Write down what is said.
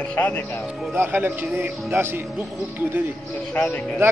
او دا خلک چې دی داسې ډوب خوب کې ویده دي. دا.